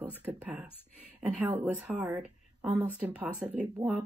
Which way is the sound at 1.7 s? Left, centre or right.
Centre.